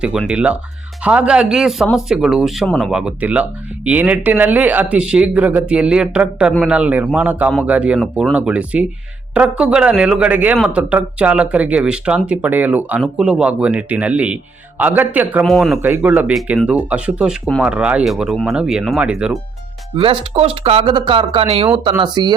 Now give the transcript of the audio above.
ಗೊಂಡಿಲ್ಲ. ಹಾಗಾಗಿ ಸಮಸ್ಯೆಗಳು ಶಮನವಾಗುತ್ತಿಲ್ಲ. ಈ ನಿಟ್ಟಿನಲ್ಲಿ ಅತಿ ಶೀಘ್ರಗತಿಯಲ್ಲಿ ಟ್ರಕ್ ಟರ್ಮಿನಲ್ ನಿರ್ಮಾಣ ಕಾಮಗಾರಿಯನ್ನು ಪೂರ್ಣಗೊಳಿಸಿ ಟ್ರಕ್ಕುಗಳ ನಿಲುಗಡೆಗೆ ಮತ್ತು ಟ್ರಕ್ ಚಾಲಕರಿಗೆ ವಿಶ್ರಾಂತಿ ಪಡೆಯಲು ಅನುಕೂಲವಾಗುವ ನಿಟ್ಟಿನಲ್ಲಿ ಅಗತ್ಯ ಕ್ರಮವನ್ನು ಕೈಗೊಳ್ಳಬೇಕೆಂದು ಅಶುತೋಷ್ ಕುಮಾರ್ ರಾಯ್ ಅವರು ಮನವಿಯನ್ನು ಮಾಡಿದರು. ವೆಸ್ಟ್ ಕೋಸ್ಟ್ ಕಾಗದ ಕಾರ್ಖಾನೆಯು ತನ್ನ